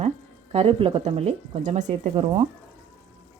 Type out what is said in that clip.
கருவேப்பிலை கொத்தமல்லி கொஞ்சமாக சேர்த்துக்கிடுவோம்.